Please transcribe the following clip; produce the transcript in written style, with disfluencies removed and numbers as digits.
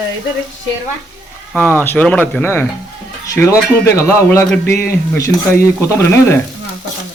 ಇದು ರೀ ಶೇರ್ವಾ. ಹಾಂ, ಶೇರ್ವ ಮಾಡತ್ತೇನ? ಶೇರ್ವಾಕ್ಕೂ ಬೇಕಲ್ಲ ಉಳ್ಳಾಗಡ್ಡಿ, ಮೆಣಸಿನ್ಕಾಯಿ, ಕೊತ್ತಂಬರಿನ ಇದೆ. ಹಾಂ, ಕೊತ್ತಂಬರಿ.